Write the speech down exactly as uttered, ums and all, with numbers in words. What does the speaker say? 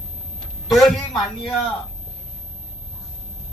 तोही माननीय.